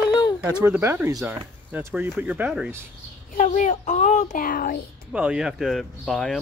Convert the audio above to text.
No. That's where the batteries are. That's where you put your batteries. Yeah, we're all batteries. Well, you have to buy them.